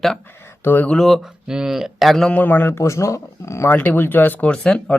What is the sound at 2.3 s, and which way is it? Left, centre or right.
Speech, left.